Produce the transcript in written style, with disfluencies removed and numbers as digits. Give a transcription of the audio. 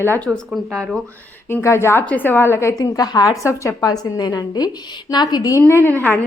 ఎలా చూసుకుంటారు. ఇంకా జాబ్ చేసే వాళ్ళకైతే ఇంకా హ్యాట్స్ ఆఫ్ చెప్పాల్సిందేనండి. నాకు దీన్నే నేను హ్యాండిల్.